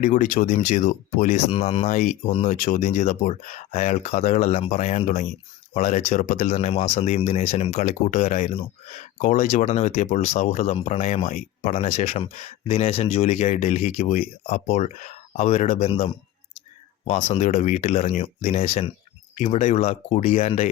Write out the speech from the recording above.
പിടികൂടി ചോദ്യം ചെയ്തു. പോലീസ് നന്നായി ഒന്ന് ചോദ്യം ചെയ്തപ്പോൾ അയാൾ കഥകളെല്ലാം പറയാൻ തുടങ്ങി. വളരെ ചെറുപ്പത്തിൽ തന്നെ വാസന്തിയും ദിനേശനും കളിക്കൂട്ടുകാരായിരുന്നു. കോളേജ് പഠനമെത്തിയപ്പോൾ സൗഹൃദം പ്രണയമായി. പഠനശേഷം ദിനേശൻ ജോലിക്കായി ഡൽഹിക്ക് പോയി. അപ്പോൾ അവരുടെ ബന്ധം വാസന്തിയുടെ വീട്ടിലറിഞ്ഞു. ദിനേശൻ ഇവിടെയുള്ള കുടിയാന്റെ